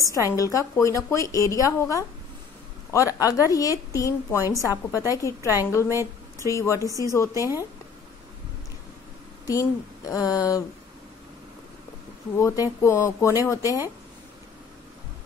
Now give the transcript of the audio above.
Triangle का कोई ना कोई एरिया होगा। और अगर ये तीन पॉइंट्स, आपको पता है कि ट्रायंगल में थ्री वर्टिसेस होते हैं, तीन वो होते हैं, कोने होते हैं।